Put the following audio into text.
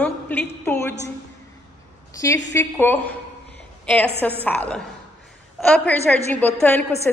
Amplitude que ficou essa sala. Upper Jardim Botânico,